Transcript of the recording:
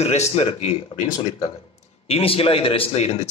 ரெஸ்ட்ல இருக்கு அப்படின்னு சொல்லியிருக்காங்க. இனிஷியலா இது ரெஸ்ட்ல இருந்துச்சு.